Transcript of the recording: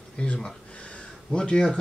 Вот я.